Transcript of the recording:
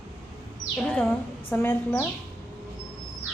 எப்படி இருக்காங்க? செம்மையாக இருக்குல்ல?